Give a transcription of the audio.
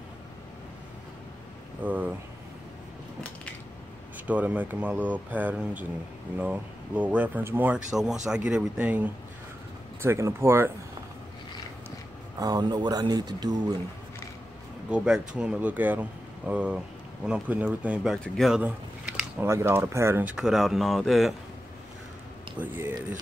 Started making my little patterns and, you know, little reference marks. So once I get everything taken apart, I don't know what I need to do and go back to them and look at them. When I'm putting everything back together, when I get all the patterns cut out and all that. But yeah, this